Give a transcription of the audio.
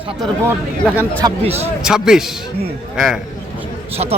7-এর পর লেখেন 26। 26, হ্যাঁ। 7।